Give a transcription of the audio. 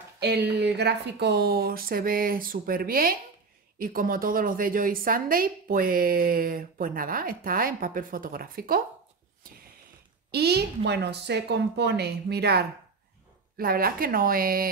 El gráfico se ve súper bien y como todos los de Joy Sunday, pues nada, está en papel fotográfico. Y bueno, se compone, mirar, la verdad es que no es.